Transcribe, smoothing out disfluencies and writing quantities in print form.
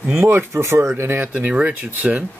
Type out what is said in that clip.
Much preferred an Anthony Richardson.